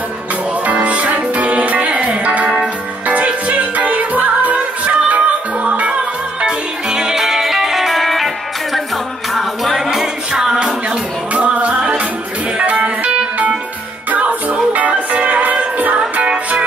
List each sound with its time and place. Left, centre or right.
0.7 s music: right
6.4 s music: centre
9.3 s music: centre
9.8 s music: centre
11.3 s music: right